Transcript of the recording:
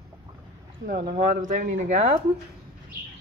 No, dan hâlde we it even yn de gaten.